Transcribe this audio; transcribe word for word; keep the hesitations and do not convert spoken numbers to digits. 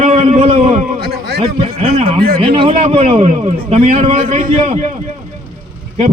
એને બોલાવો, એને એને હોલા બોલાવો. તમે યાર્ડ વાળા કહી દો. કે.